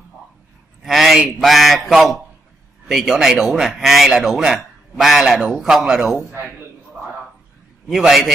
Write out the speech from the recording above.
2 3 0 thì chỗ này đủ nè, 2 là đủ nè, 3 là đủ, 0 là đủ. Như vậy thì.